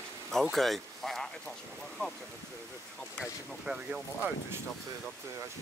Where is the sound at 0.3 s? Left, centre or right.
Centre.